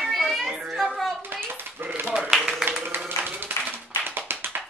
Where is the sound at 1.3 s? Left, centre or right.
Right.